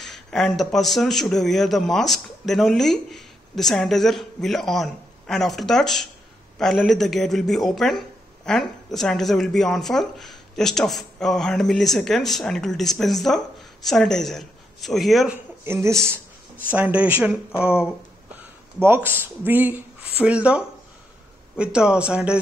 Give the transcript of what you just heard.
And the person should wear the mask, then only the sanitizer will on. And after that, parallelly the gate will be open and the sanitizer will be on for just of 100 milliseconds, and it will dispense the sanitizer. So here in this sanitization box, we fill the with the sanitizer.